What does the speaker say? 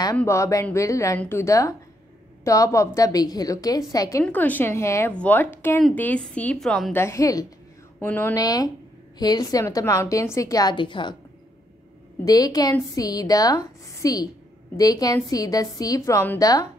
Sam, Bob and Will run to the top of the big hill. Okay, second question है what can they see from the hill? उन्होंने हिल से मतलब mountain से क्या देखा? They can see the sea. They can see the sea from the